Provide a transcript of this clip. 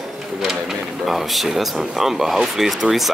It wasn't that many, bro. Oh shit, that's what I'm talking about. Hopefully it's 3.